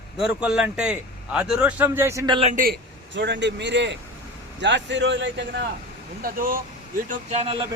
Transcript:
దొరకొల్లంటే అదృష్టం చేసిండల్లండి. చూడండి మీరే, జాస్తి రోజులైతే ఉండదు. యూట్యూబ్ ఛానల్లో.